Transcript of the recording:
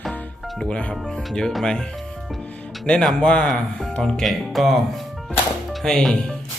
ดูนะครับ เยอะไหม แนะนำว่าตอนแกะก็ ให้